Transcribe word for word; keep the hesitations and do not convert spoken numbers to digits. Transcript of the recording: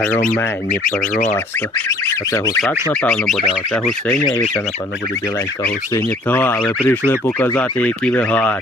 Ромені просто. Оце гусак, напевно, буде, а оце гусиня, і це, напевно, буде біленька гусиня. Та, ви прийшли показати, які ви гарні.